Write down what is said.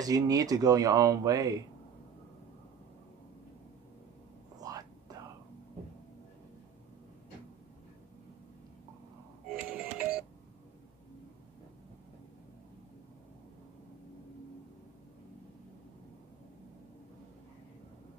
You need to go your own way. What the?